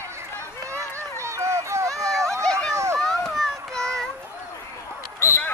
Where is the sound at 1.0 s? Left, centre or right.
Right.